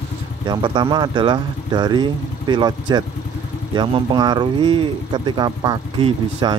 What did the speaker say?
Yang pertama adalah dari pilot jet yang mempengaruhi ketika pagi bisa.